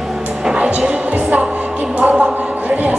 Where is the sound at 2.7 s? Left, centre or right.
Right.